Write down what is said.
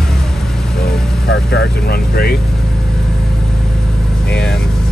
So car starts and runs great. And